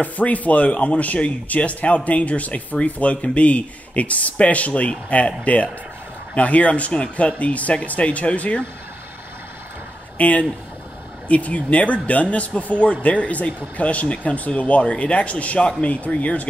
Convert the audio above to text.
A FreeFlo, I want to show you just how dangerous a FreeFlo can be, especially at depth. Now here, I'm just going to cut the second stage hose here. And if you've never done this before, there is a percussion that comes through the water. It actually shocked me 3 years ago.